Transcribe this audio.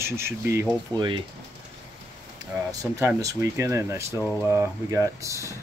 Should be hopefully sometime this weekend, and I still we got